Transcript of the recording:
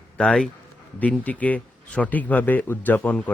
তাই দিনটিকে সঠিকভাবে উদযাপন।